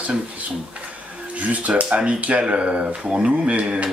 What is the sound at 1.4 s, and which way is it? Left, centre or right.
Speech, right.